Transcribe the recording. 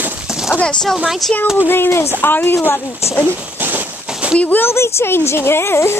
Okay, so my channel name is Ari Levenson. We will be changing it.